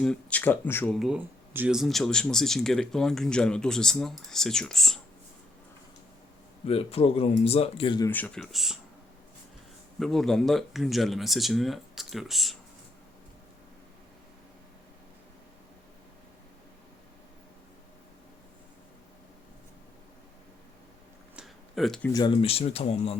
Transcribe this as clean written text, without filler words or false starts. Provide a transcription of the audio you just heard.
Çıkartmış olduğu cihazın çalışması için gerekli olan güncelleme dosyasını seçiyoruz. Ve programımıza geri dönüş yapıyoruz. Ve buradan da güncelleme seçeneğine tıklıyoruz. Evet, güncelleme işlemi tamamlandı.